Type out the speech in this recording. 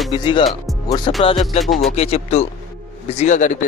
బిజీగా వరుస ప్రాజెక్టులకు ఓకే చెప్తూ బిజీగా గడిపే.